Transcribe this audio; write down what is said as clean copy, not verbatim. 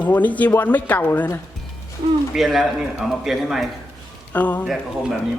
โหนี่จีวรไม่เก่าเลยนะ เปลี่ยนแล้วนี่เอามาเปลี่ยนให้ใหม่ อ๋อ แรกก็ห่มแบบนี้